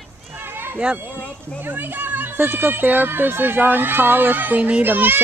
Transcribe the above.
Yep. Physical therapist is on call if we need him. He said.